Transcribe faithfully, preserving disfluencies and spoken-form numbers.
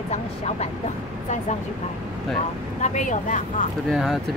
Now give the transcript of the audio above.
张小板凳站上去拍。对。好，那边有没有啊？这边还有这边。